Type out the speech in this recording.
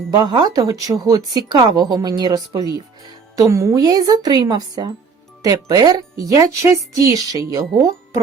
Багато чого цікавого мені розповів, тому я й затримався. Тепер я частіше його.